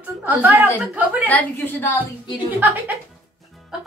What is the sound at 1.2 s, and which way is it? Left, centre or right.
Speech, left.